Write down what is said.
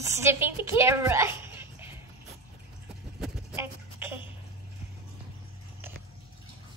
Sniffing the camera. Okay.